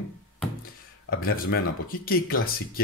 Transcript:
Εμπνευσμένο από εκεί, και οι κλασικές.